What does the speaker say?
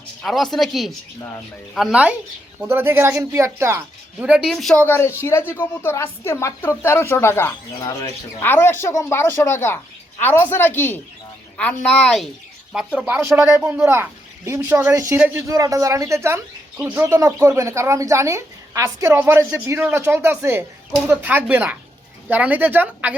আরও আছে নাকি? না, আর নাই। আর নাই। বন্ধুরা, দেখে রাখেন পিয়ারটা, দুইটা ডিম সহকারে সিরাজি কবুতর আজকে মাত্র 1300 টাকা। না, আরো 100 টাকা। আরও 100 কম, 1200 টাকা। আরও আছে নাকি? আর নাই। মাত্র 1200 টাকায় বন্ধুরা ডিম সহকারে সিরাজি জোড়াটা যারা নিতে চান খুব দ্রুত নক করবেন, কারণ আমি জানি আজকের অফারের যে ভিডিওটা চলতেছে কবুতর থাকবে না। যারা নিতে চান আগে।